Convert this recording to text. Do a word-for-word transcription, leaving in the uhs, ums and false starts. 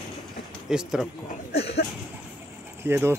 इस तरफ को। ये दोस्तों।